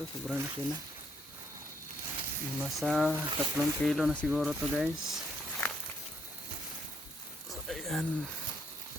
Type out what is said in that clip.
Sobrang laki na. Nasa 3 kilo na siguro to, guys. So, ayan.